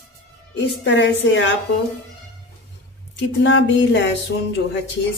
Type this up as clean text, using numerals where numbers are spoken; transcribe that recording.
इस तरह से आप कितना भी लहसुन जो है छील।